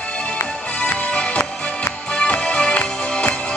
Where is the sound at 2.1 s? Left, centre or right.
Centre.